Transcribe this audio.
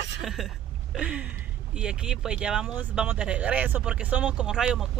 Y aquí pues ya vamos de regreso porque somos como Rayo.